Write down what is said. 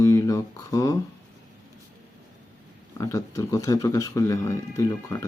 2,78,000 কথায় প্রকাশ করলে হয় 2,78,000।